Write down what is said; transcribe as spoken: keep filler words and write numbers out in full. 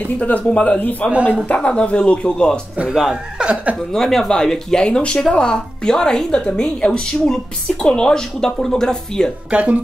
Ele tenta das bombadas ali e fala, mas não tá nada velô que eu gosto, tá ligado? Não é minha vibe aqui. E aí não chega lá. Pior ainda também é o estímulo psicológico da pornografia. O cara quando